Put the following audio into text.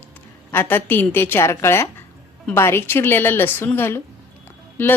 आता 3 ते 4 कळ्या बारीक चिरलेला लसूण घालू.